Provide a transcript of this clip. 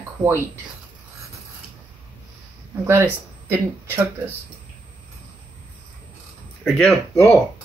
Quite. I'm glad I didn't chug this. Again, oh.